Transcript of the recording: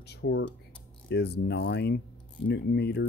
Torque is 9 Newton meters.